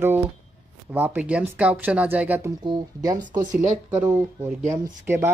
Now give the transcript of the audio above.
वहाँ पे गेम्स का ऑप्शन आ जाएगा, तुमको गेम्स को सिलेक्ट करो और गेम्स के बाद।